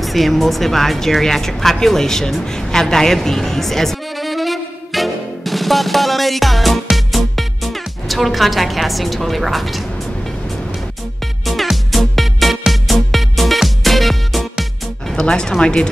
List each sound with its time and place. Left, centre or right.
0.0 s speech: centre
11.4 s music: centre
15.1 s speech: centre